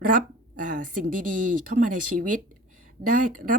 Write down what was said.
รับสิ่งดีๆ เข้ามาในชีวิต ได้รับ